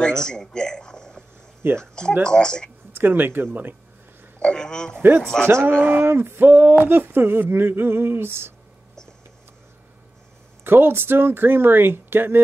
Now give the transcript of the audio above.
Great scene, yeah. Yeah. Classic. It's going to make good money. Okay. Mm-hmm. It's time for the food news. Cold Stone Creamery getting